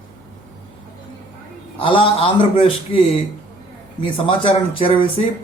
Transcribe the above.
అలా ఆంధ్రప్రదేశ్కి మీ సమాచారాన్ని చేరవేసి.